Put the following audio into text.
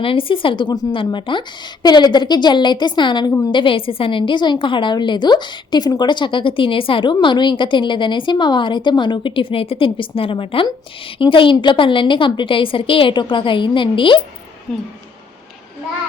అనేసి సర్దుకుంటుంది అనమాట. పిల్లలిద్దరికి జల్లు అయితే స్నానానికి ముందే వేసేసానండి. సో ఇంకా హడావిడి లేదు, టిఫిన్ కూడా చక్కగా తినేశారు. మను ఇంకా తినలేదనేసి మా వారైతే మనుకి టిఫిన్ అయితే తినిపిస్తున్నారనమాట. ఇంకా ఇంట్లో పనులన్నీ కంప్లీట్ అయ్యేసరికి 8 o'clock అయ్యిందండి.